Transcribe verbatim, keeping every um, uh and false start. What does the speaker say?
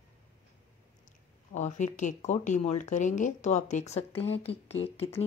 और फिर केक को डीमोल्ड करेंगे। तो आप देख सकते हैं कि केक कितनी।